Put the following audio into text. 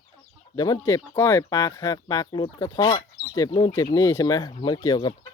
เดี๋ยวมันเจ็บก้อยปากหักปากหลุดกระเทาะเจ็บนู่นเจ็บนี่ใช่ไหมมันเกี่ยวกับ